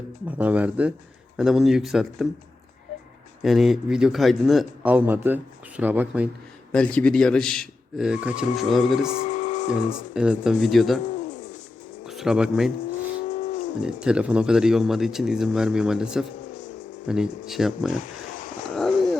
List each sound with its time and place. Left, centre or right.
0.3 s speech: centre
3.4 s speech: centre
6.7 s speech: centre
9.0 s speech: left
10.2 s speech: centre
11.0 s bird: left
12.0 s speech: centre
13.2 s wild animals: left
13.8 s speech: centre
18.0 s wild animals: left
18.7 s a sound: centre